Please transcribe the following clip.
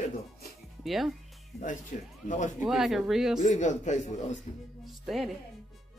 Though. Yeah. Nice chair. How much did you pay Well, like a for it? real We don't even have the price for it, honestly. Steady.